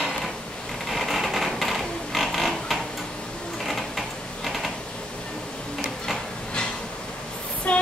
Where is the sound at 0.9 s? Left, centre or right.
Centre.